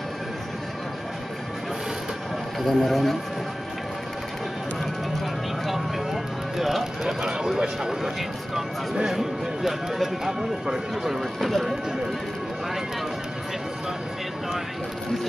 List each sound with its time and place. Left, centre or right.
2.6 s speech: centre
5.2 s vehicle: centre
6.6 s speech: centre
7.1 s speech: centre